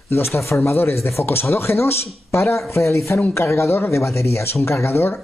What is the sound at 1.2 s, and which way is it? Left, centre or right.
Speech, left.